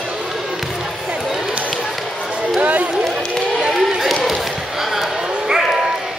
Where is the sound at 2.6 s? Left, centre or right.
Right.